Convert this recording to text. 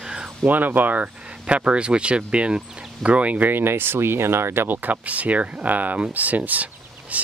One of our peppers, which have been growing very nicely in our double cups here since